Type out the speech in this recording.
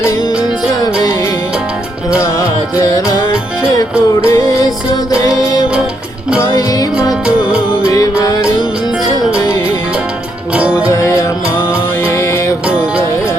వివరించవే. రాజరక్షకుడేసుదేవు మహిమతో వివరించవే. ఉదయమాయే హృదయ.